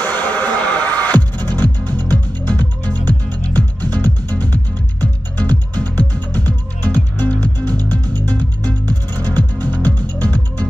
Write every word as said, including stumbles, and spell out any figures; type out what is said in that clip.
(no speech)